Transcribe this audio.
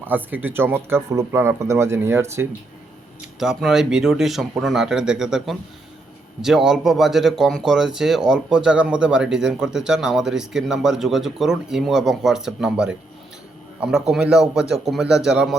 আজকে একটি চমৎকার ফ্লোর প্ল্যান আপনাদের মাঝে নিয়ে আসছি। তো আপনারা এই ভিডিওটি সম্পূর্ণ না টেনে দেখতে থাকুন। যে অল্প বাজেটে কম খরচে অল্প জায়গার মধ্যে বাড়ি ডিজাইন করতে চান, আমাদের স্ক্রিন নাম্বার যোগাযোগ করুন ইমো এবং হোয়াটসঅ্যাপ নাম্বারে। আমরা কুমিল্লা জেলার মধ্যে।